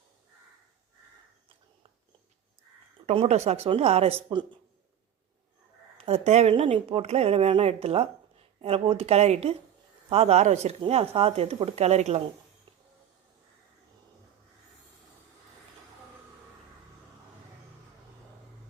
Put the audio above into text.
Tomato socks வந்து 1/2 spoon. அது தேவைன்னா நீங்கள் போட்டுக்கலாம், இல்லை வேணால் எடுத்துடலாம். அதில் ஊற்றி கிளறிட்டு சாதம் ஆற வச்சுருக்குங்க. அந்த சாதத்தை எடுத்து போட்டு கிளறிக்கலாங்க.